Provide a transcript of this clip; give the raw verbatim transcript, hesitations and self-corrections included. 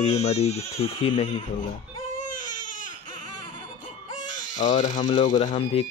मरीज ठीक ही नहीं होगा। और हम लोग रहम भी।